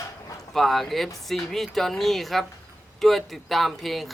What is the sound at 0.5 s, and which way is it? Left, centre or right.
Speech, centre.